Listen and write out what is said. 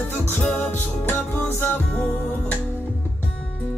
The clubs are weapons of war.